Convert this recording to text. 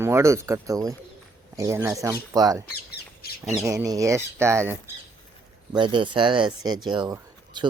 મોડું જ કરતો હોય. એના સંપાલ અને એની હેરસ્ટાઈલ બધું સરસ છે. જો.